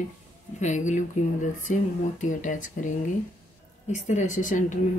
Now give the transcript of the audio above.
फेविग्लू की मदद से मोती अटैच करेंगे। इस तरह से सेंटर में।